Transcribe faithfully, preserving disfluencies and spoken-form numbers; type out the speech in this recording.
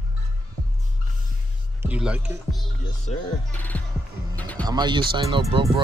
You like it? Yes, sir. Yeah, I might use I know bro, bro.